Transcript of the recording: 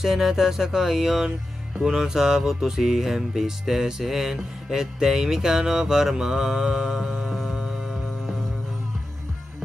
Tässä kai on, kun on saavuttu siihen pisteeseen, ettei mikään oo varmaa.